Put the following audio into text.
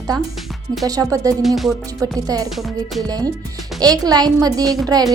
मी कशा पद्धतीने गोटची पट्टी तयार करून घेतलेली आहे. एक लाईनमध्ये एक.